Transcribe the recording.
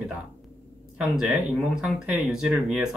현재 잇몸 상태의 유지를 위해서.